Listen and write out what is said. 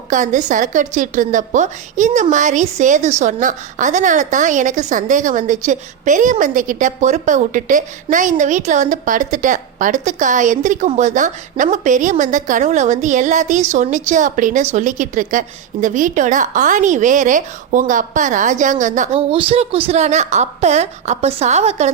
உட்காந்து சரக்கு அடிச்சிட்டு இருந்தப்போ இந்த மாதிரி சேது சொன்னான். அதனால தான் எனக்கு சந்தேகம் வந்துச்சு. பெரிய மந்தைக்கிட்ட பொறுப்பை விட்டுட்டு நான் இந்த வீட்டில் வந்து படுத்துட்டேன். படுத்து எந்திரிக்கும் போது தான் நம்ம பெரிய மந்த கனவுல வந்து எல்லாத்தையும் சொன்னிச்சு அப்படின்னு சொல்லிக்கிட்டு இருக்க. இந்த வீட்டோட ஆணி வேற உங்கள் அப்பா ராஜாங்கம் தான். உன் உசுறு குசுறான அப்போ சாவ கடந்து.